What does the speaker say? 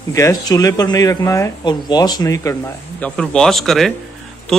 Gas चूल्हे पर नहीं रखना है और वॉश नहीं करना है, या फिर वॉश करें तो।